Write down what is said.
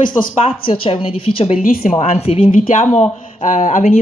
Questo spazio c'è un edificio bellissimo, anzi vi invitiamo a venire.